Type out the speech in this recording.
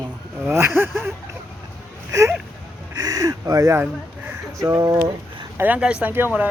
Oh, ayan. So, ayan guys, thank you. Maraming